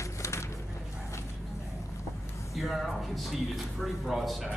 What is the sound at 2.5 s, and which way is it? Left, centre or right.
Speech, centre.